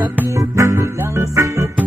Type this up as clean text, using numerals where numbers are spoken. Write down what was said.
Sakit kanilang.